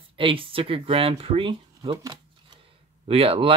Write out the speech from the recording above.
A Circuit Grand Prix. Oh. We got